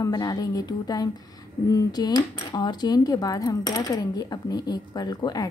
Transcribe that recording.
हम बना लेंगे 2 टाइम चेन और चेन के बाद हम क्या करेंगे, अपने एक पर्ल को ऐड।